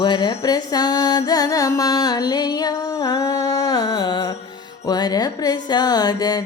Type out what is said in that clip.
ವರಪ್ರಸಾದದ ಮಾಲೆಯ, ವರಪ್ರಸಾದದ.